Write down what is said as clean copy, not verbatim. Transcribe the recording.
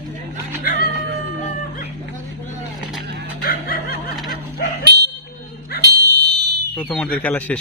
প্রথমার্ধের খেলা শেষ।